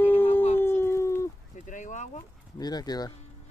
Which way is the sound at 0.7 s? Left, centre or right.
Centre.